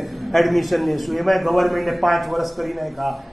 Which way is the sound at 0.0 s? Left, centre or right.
Centre.